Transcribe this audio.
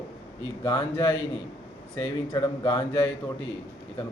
ఈ గాంజాయిని సేవించడం, గాంజాయితోటి ఇతను.